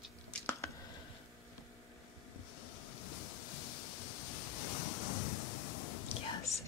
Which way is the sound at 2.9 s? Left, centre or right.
Left.